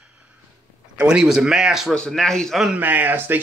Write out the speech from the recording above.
And when he was a masked wrestler, now he's unmasked. They